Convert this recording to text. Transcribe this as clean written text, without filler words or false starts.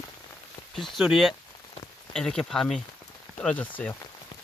빗소리에 이렇게 밤이 떨어졌어요.